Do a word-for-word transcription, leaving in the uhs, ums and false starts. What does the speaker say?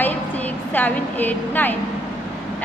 Five six seven eight nine.